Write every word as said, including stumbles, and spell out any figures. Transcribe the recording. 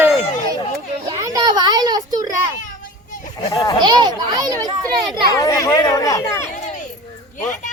ஏன்டா வாயில வச்சுட்டு விடுற? ஏய், வாயில வச்சுடா.